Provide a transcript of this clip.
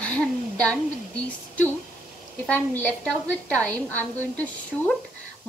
I'm done with these two. If I'm left out with time, I'm going to shoot.